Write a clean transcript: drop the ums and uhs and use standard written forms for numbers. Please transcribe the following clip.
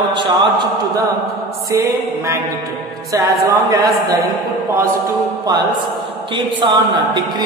Charge to the same magnitude. So as long as the input positive pulse keeps on decreasing.